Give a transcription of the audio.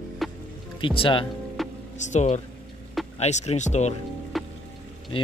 Pizza store, ice cream store.